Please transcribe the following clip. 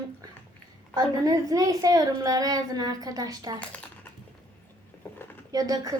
Adınız neyse yorumlara yazın arkadaşlar. Ya da kız.